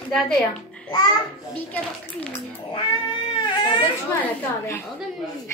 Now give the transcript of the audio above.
دادەیە. بیکە بە قنی. دادە چمانە کاڵێ.